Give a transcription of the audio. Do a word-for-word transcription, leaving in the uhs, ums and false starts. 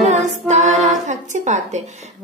তারা থাকছে পাতে।